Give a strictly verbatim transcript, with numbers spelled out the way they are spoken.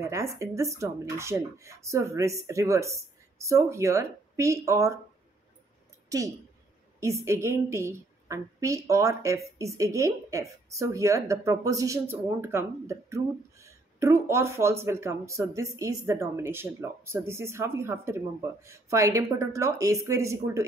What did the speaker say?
Whereas in this domination, so reverse. So here P or T is again T and P or F is again F. So here the propositions won't come, the truth, true or false will come. So this is the domination law. So this is how you have to remember. For idempotent law, A square is equal to